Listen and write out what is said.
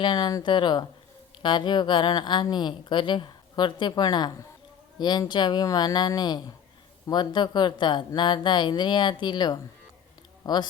नंतर कार्य, कारण आणि कर्तेपणा यांच्या अभिमानाने बद्ध करतात. नारदा, इंद्रियातील.